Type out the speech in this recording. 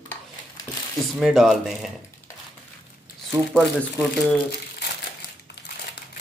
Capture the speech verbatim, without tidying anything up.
इसमें डालने हैं। Super biscuit.